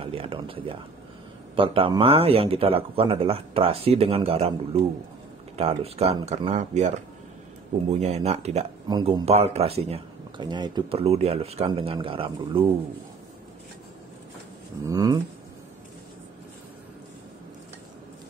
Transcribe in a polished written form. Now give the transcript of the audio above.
Diadon saja. Pertama yang kita lakukan adalah terasi dengan garam dulu. Kita haluskan karena biar bumbunya enak, tidak menggumpal terasinya. Makanya itu perlu dihaluskan dengan garam dulu.